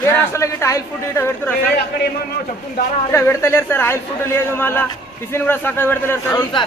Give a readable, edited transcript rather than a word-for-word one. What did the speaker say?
ఏ రాష్ట్రాల్లో గిట్ట oil food ఇట్లా పెడుతున్నారు సార్? ఇక్కడ పెడతలేరు sir. Oil food లేదు, మళ్ళీ టిఫిన్ కూడా చక్కగా పెడతలేరు సార్.